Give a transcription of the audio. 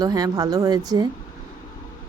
হ্যাঁ, ভালো হয়েছে।